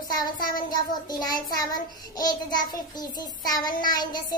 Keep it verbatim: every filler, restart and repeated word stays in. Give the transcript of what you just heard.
Seven seven ja forty nine, seven eight ja fifty six, seven nine ja.